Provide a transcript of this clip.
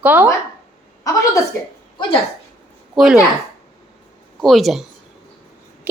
কও। আবার লোদাসকে কই যাস? কই লো? কই যা?